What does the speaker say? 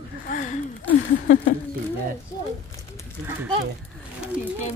Ib chim ces.